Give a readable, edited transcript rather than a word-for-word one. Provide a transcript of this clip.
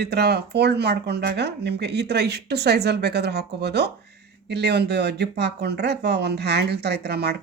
ಈ ಥರ ಫೋಲ್ಡ್ ಮಾಡಿಕೊಂಡಾಗ ನಿಮಗೆ ಈ ಥರ ಇಷ್ಟು ಸೈಜಲ್ಲಿ ಬೇಕಾದರೂ ಹಾಕ್ಕೋಬೋದು. ಇಲ್ಲಿ ಒಂದು ಜಿಪ್ ಹಾಕ್ಕೊಂಡ್ರೆ ಅಥವಾ ಒಂದು ಹ್ಯಾಂಡಲ್ ಥರ ಈ ಥರ.